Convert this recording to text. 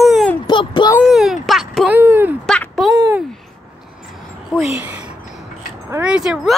Boom, ba boom, ba boom, ba boom. Wait, where is it?